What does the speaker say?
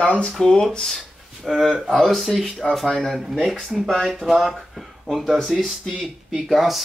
Ganz kurz Aussicht auf einen nächsten Beitrag, und das ist die Bigasso.